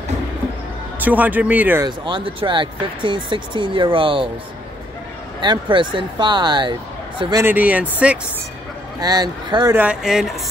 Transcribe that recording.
200 meters on the track, 15, 16-year-olds. Empress in 5, Serenity in 6, and Kurta in